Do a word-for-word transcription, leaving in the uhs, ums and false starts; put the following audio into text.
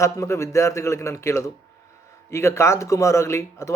ಸ್ಪರ್ಧಾತ್ಮಕ ವಿದ್ಯಾರ್ಥಿಗಳಿಗೆ ನಾನು ಕೇಳೋದು, ಈಗ ಕಾಂತ್ ಕುಮಾರ್ ಆಗಲಿ ಅಥವಾ.